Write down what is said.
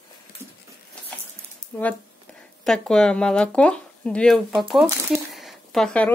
Вот такое молоко, две упаковки по